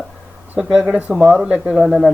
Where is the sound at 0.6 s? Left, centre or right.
Centre.